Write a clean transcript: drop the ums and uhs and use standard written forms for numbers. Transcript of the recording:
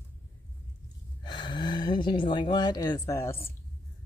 She's like, what is this?